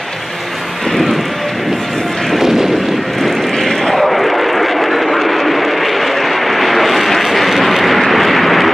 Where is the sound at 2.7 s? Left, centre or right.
Centre.